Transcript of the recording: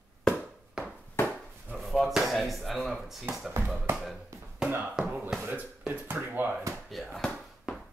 I don't know if it sees stuff above its head. Not totally, but it's pretty wide. Yeah.